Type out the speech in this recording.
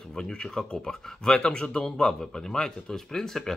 В вонючих окопах. В этом же Донбассе, понимаете? То есть, в принципе,